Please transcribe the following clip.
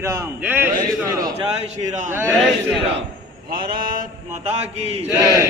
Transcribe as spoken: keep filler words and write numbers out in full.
Ram. Jai Sriram. Jai Sriram. Jai Sriram. Bharat Mata key. Jai.